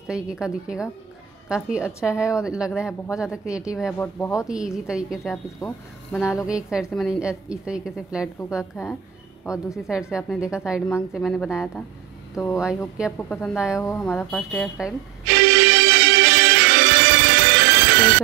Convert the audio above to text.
तरीके का दिखेगा, काफ़ी अच्छा है और लग रहा है बहुत ज़्यादा क्रिएटिव है। बहुत बहुत ही ईजी तरीके से आप इसको बना लोगे। एक साइड से मैंने इस तरीके से फ्लैट लुक रखा है और दूसरी साइड से आपने देखा साइड मांग से मैंने बनाया था। तो I hope कि आपको पसंद आया हो हमारा first hair style. तो।